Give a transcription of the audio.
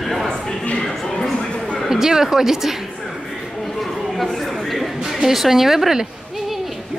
Где вы ходите? И что, не выбрали? Не-не-не.